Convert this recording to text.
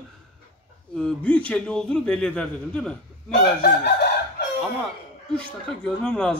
Büyük elli olduğunu belli eder dedim, değil mi? Ne vereceğini. Ama 3 dakika görmem lazım.